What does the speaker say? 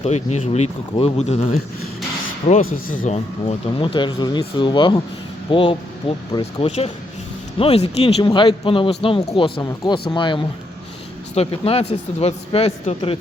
Стоїть, ніж влітку, коли буде на них спрос і сезон. От, тому теж зверніть свою увагу по оприскувачах. Ну і закінчимо гайд по навесному косами. Коси маємо 115, 125, 130.